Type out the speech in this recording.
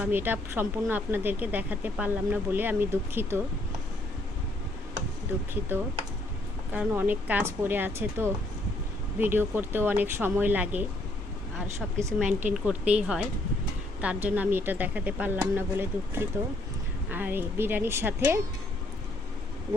আমি এটা সম্পূর্ণ আপনাদেরকে দেখাতে পারলাম না বলে আমি দুঃখিত, কারণ অনেক কাজ পড়ে আছে তো, ভিডিও করতেও অনেক সময় লাগে আর সব কিছু মেনটেন করতেই হয়, তার জন্য আমি এটা দেখাতে পারলাম না বলে দুঃখিত। আর এই বিরিয়ানির সাথে।